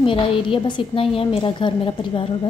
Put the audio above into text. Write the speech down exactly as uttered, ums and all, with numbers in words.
मेरा एरिया बस इतना ही है, मेरा घर, मेरा परिवार और बस।